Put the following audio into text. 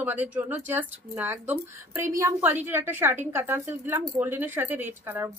তোমাদের জন্য জাস্ট একদম প্রিমিয়াম কোয়ালিটির একটা শার্টিন কাতান সিল্ক দিলাম, গোল্ডেনের সাথে রেড কালার।